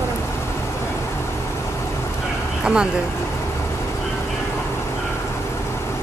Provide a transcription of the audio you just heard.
Команда.